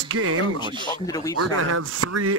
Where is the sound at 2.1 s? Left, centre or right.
Right.